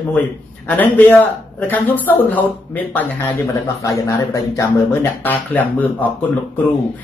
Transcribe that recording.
មួយអាហ្នឹងវាខាងខ្ញុំសូន្យរហូតមានបញ្ហាយើងមិនដឹងដោះស្រាយយ៉ាងណាទេតែខ្ញុំចាំមើលមើលអ្នកតាឃ្លាំងមឿងអរគុណលោកគ្រូ។